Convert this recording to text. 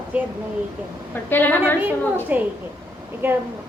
છે જ નહીં ઈ કે. પણ પેલાના મને માણસો બીકું છે ઈ કે.